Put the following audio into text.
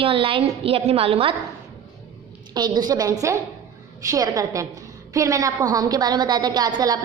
Online ये अपनी मालूमात एक दूसरे बैंक से शेयर करते हैं। फिर मैंने आपको होम के बारे में बताया था कि आजकल आप।